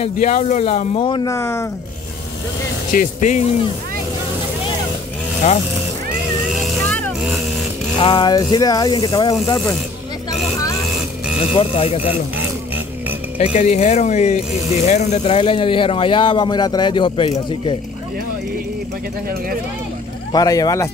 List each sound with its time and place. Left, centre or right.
0.0 s speech: left; by 1.7 s centre
2.9 s speech: left
6.5 s vehicle: centre
8.0 s speech: left
11.5 s speech: left
13.4 s speech: left
20.3 s speech: centre